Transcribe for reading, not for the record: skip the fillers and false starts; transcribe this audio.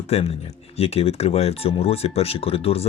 Затемнення, яке відкриває в цьому році перший коридор.